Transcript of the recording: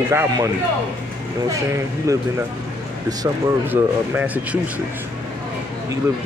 Got money. You know what I'm saying? He lived in the suburbs of Massachusetts. He lived.